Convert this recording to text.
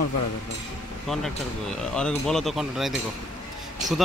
Contractor কই? আরে বলো তো কন্ট্রাক্টর, এই দেখো।